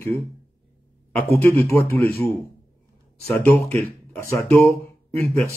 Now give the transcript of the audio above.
Que à côté de toi tous les jours, ça dort une personne.